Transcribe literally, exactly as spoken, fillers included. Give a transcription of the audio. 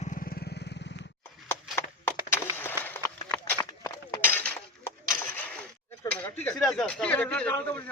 ঠিক আছে, ঠিক আছে, ঠিক আছে।